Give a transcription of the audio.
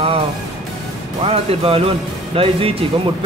Quá là tuyệt vời luôn. Đây Duy chỉ có một.